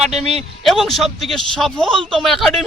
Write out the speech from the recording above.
Academy এবং সবথেকে সফলতম academy.